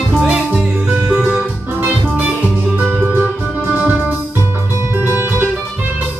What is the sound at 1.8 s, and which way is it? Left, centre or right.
Music, right.